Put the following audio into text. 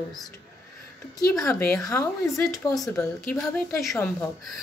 তো কীভাবে, how is it possible, কীভাবে এটা সম্ভব?